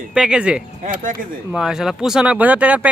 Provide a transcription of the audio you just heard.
প্যাকেজে? হ্যাঁ, প্যাকেজে। মাশাআল্লাহ, 95,000 টাকার।